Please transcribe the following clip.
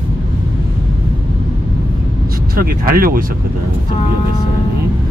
트럭이 달려오고 있었거든. 좀 위험했어요.